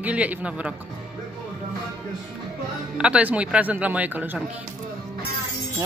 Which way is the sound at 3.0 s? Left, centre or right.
Centre.